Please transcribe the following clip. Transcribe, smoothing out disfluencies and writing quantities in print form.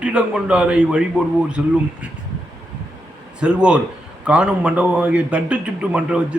புற்றிடங்கொண்டாரை வழிபடுவோர் செல்வோர் காணும் மண்டபமாகிய தட்டுச்சுற்று மண்டபத்தில்.